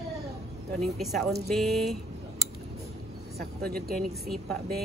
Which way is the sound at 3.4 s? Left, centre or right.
Right.